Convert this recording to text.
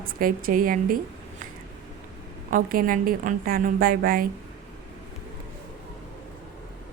Subscribe చేయండి. ఓకేనండి, ఉంటాను. Bye bye.